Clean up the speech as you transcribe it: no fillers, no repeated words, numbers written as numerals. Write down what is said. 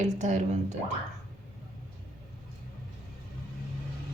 ಹೇಳ್ತಾ ಇರುವಂಥದ್ದು.